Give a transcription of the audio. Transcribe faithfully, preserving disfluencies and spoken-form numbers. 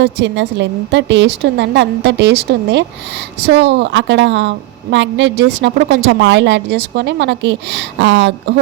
వచ్చింది. అసలు ఎంత టేస్ట్ ఉందంటే అంత టేస్ట్ ఉంది. సో అక్కడ మ్యాగ్నేట్ చేసినప్పుడు కొంచెం ఆయిల్ యాడ్ చేసుకొని మనకి.